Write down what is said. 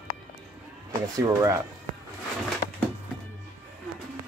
You can see where we're at.